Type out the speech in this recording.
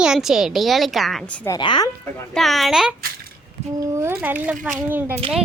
ഞാൻ ചെടികൾ കാണിച്ചു തരാം. ഇതാണ് പൂവ്, നല്ല ഭംഗിയുണ്ടല്ലേ.